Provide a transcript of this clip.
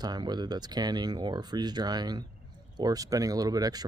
Time, whether that's canning or freeze drying or spending a little bit extra.